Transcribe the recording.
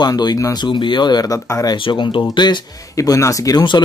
Cuando Hitman sube un video, de verdad agradecido con todos ustedes. Y pues nada, si quieres un saludo.